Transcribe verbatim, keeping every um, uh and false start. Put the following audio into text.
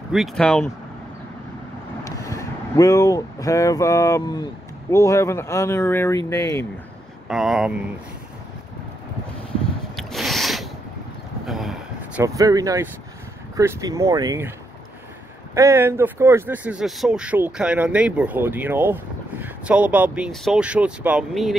Greektown will have um, will have an honorary name. Um, uh, it's a very nice, crispy morning. And of course, this is a social kind of neighborhood, you know. It's all about being social. It's about meeting.